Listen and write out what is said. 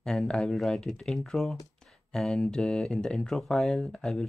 and I will write it intro, and in the intro file I will